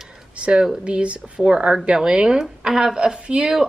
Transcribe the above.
So these four are going. I have a few